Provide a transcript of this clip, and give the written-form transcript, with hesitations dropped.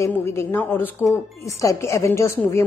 Movie देखना और उसको इस टाइप की एवेंजर्स मूवी है।